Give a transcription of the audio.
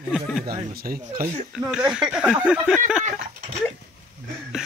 यता आउनुहोस् है। खै।